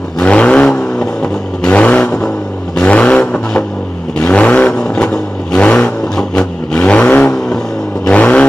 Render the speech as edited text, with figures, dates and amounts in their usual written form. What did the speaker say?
(no speech)